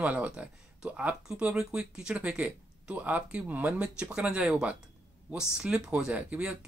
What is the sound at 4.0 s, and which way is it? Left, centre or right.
Speech, centre.